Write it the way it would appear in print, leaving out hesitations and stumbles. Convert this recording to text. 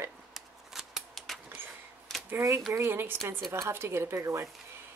Very, very inexpensive. I'll have to get a bigger one.